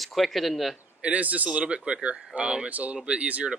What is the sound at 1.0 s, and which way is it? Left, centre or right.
Speech, right.